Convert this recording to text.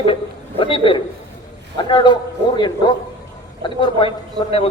Pradeep 12.38, 13.01.